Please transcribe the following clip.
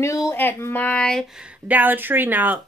New at my Dollar Tree. Now,